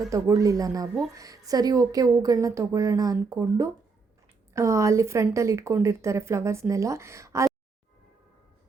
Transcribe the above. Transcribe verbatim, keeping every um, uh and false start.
ತೊಗೊಳ್ಳಿಲ್ಲ ನಾವು. ಸರಿ, ಓಕೆ, ಹೂಗಳನ್ನ ತೊಗೊಳ್ಳೋಣ ಅಂದ್ಕೊಂಡು ಅಲ್ಲಿ ಫ್ರಂಟಲ್ಲಿ ಇಟ್ಕೊಂಡಿರ್ತಾರೆ ಫ್ಲವರ್ಸ್ನೆಲ್ಲ.